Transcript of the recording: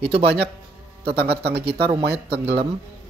Itu banyak tetangga-tetangga kita rumahnya tenggelam.